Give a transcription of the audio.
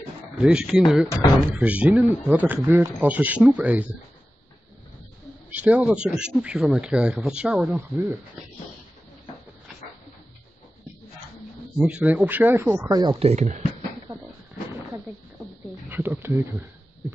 Deze kinderen gaan verzinnen wat er gebeurt als ze snoep eten. Stel dat ze een snoepje van mij krijgen, wat zou er dan gebeuren? Moet je het alleen opschrijven of ga je ook tekenen? Ik ga denk ik ook tekenen. Ik ga het ook tekenen.